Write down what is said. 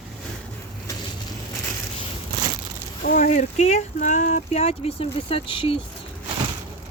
Огірки на 5,86.